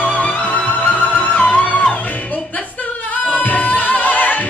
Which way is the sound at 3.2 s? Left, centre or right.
Left.